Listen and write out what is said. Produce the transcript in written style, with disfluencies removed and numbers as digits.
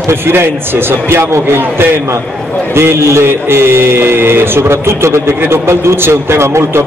Firenze sappiamo che il tema soprattutto del decreto Balduzzi è un tema molto